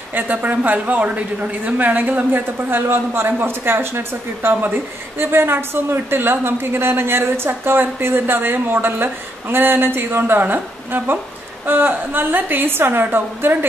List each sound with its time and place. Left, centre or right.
0.1 s a woman's voice: right